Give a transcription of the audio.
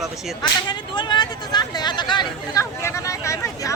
आता ह्याने दोन वेळा तिथं आणलंय. आता गाडी कुठं गावते का नाही काय माहिती.